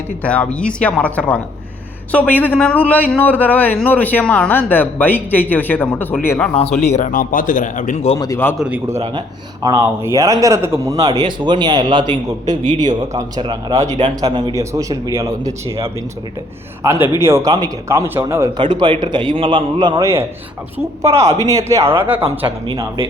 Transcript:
ஈஸியாக மறைச்சிட்றாங்க. ஸோ இப்போ இதுக்கு நடுவில் இன்னொரு தடவை இன்னொரு விஷயமான இந்த பைக் ஜெயிச்ச விஷயத்தை மட்டும் சொல்லிடலாம், நான் சொல்லிக்கிறேன், நான் பார்த்துக்கிறேன் அப்படின்னு கோமதி வாக்குறுதி கொடுக்குறாங்க. ஆனால் அவங்க இறங்குறதுக்கு முன்னாடியே சுகன்யா எல்லாத்தையும் கூப்பிட்டு வீடியோவை காமிச்சிடுறாங்க. ராஜி டான்ஸ் ஆடின வீடியோ சோஷியல் மீடியாவில் வந்துச்சு அப்படின்னு சொல்லிட்டு அந்த வீடியோவை காமிச்ச உடனே அவர் கடுப்பாயிட்டு இருக்க இவங்கெல்லாம் உள்ள நுழைய சூப்பராக அபிநயத்திலே அழகாக காமிச்சாங்க மீனா அப்படியே.